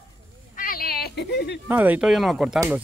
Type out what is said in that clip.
No, de ahí todavía no va a cortarlo.